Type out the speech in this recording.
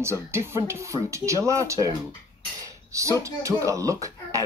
Of different fruit gelato. Soot took a look.